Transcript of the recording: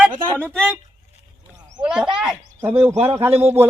પનુતી. બોલો સાહેબ. તમે ઉભા રહો ખાલી, હું બોલા.